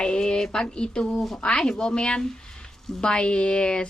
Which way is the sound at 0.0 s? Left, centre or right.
Left.